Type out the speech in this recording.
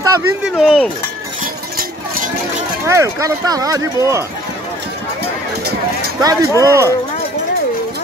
Tá vindo de novo. Aí, o cara tá lá de boa. Tá de boa.